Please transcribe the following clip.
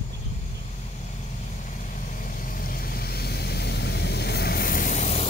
(no speech)